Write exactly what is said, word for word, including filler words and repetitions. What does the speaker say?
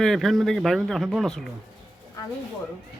Family থেকে ভাই বোন আপনার বোন ছিল? আমি বড়।